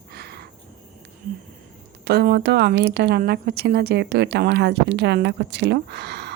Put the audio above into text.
প্রথমত আমি এটা রান্না করছি না, যেহেতু এটা আমার হাজব্যান্ড রান্না করছিল।